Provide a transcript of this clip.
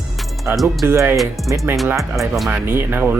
ลูกเดือยเม็ดแมงลักอะไรประมาณนี้นะครับผม